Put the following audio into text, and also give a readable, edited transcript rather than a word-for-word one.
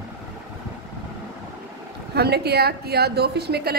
हमने क्या किया, दो फिश में कलर।